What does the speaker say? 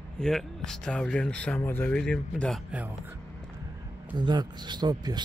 je stavljen, samo da vidim, da, evo ga. Znak stop je.